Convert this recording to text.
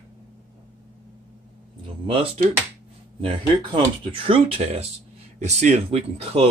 A little mustard. Now here comes the true test, is seeing if we can